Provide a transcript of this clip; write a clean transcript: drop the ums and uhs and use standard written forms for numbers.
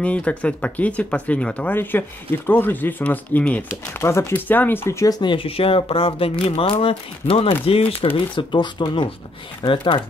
Так сказать, пакетик последнего товарища. И кто же здесь у нас имеется? По запчастям, если честно, я ощущаю, правда, немало, но надеюсь, как говорится, то, что нужно. Так,